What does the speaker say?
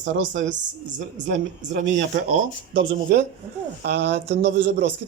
Starosta jest z ramienia PO, dobrze mówię? No tak. A ten nowy Żebrowski.